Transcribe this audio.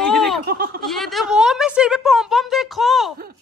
ये तो वो मैं सिर पे पॉम पॉम देखो।